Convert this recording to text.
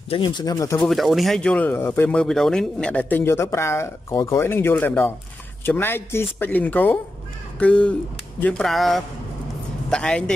អញ្ចឹងខ្ញុំសង្ឃឹមថាធ្វើវីដេអូនេះឲ្យយល់ពេលមើលវីដេអូនេះអ្នកដែលទិញយកទៅប្រើក្រោយៗហ្នឹងយល់តែម្ដង។ ចំណែកជី Spec Linko គឺយើងប្រើតែឯងទេ។